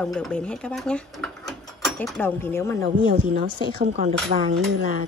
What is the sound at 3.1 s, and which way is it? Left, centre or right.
A woman's voice, right.